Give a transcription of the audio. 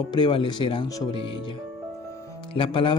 Prevalecerán sobre ella. La palabra.